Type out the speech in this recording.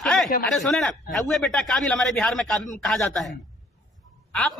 अरे सुने ना, हुए बेटा काबिल हमारे बिहार में काबिल कहा जाता है। आप।